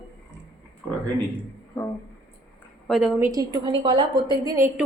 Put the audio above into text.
কলা খেয়ে নিয়েছি। ওই দেখো মিঠি একটুখানি কলা প্রত্যেকদিন একটু।